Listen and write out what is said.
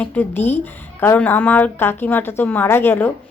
একটু দিই, কারণ আমার কাকিমাটা তো মারা গেল।